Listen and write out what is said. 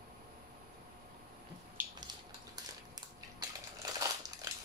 (no speech)